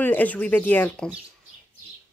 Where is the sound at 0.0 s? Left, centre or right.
Left.